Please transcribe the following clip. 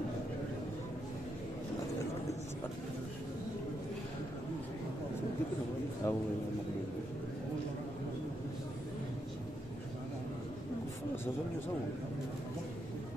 خلاص هذا المصور.